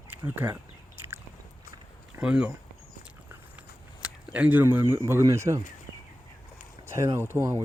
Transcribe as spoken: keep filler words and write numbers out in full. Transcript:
이렇게 오늘도 행주를 먹으면서 자연하고 통하고.